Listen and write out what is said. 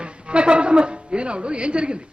ఏనాడు ఏం జరిగింది?